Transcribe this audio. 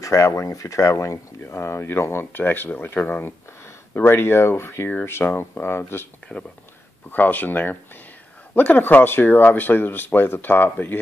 Traveling, if you're traveling, you don't want to accidentally turn on the radio here, so just kind of a precaution there. Looking across here, obviously the display at the top, but you